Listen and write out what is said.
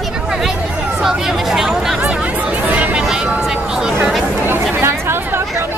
Favorite part, I think I saw Lea Michele. That was like the coolest moment of my life because I followed her everywhere. Now tell us about Girl.